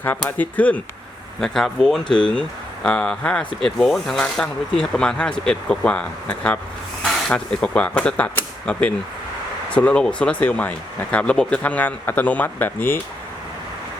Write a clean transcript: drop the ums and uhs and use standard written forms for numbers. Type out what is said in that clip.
ครับพระอาทิตย์ขึ้น นะครับโวลต์ถึง51 โวลต์ทางร้านตั้งไว้ที่ประมาณ 51 กว่าๆนะครับ 51 กว่าๆก็จะตัดมาเป็น โซลาร์ระบบโซลาร์เซลล์ใหม่นะครับระบบจะทำงานอัตโนมัติแบบนี้